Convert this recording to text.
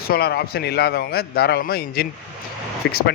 Solar option இல்லாதவங்க தாராளமாக engine fix பண்ணி.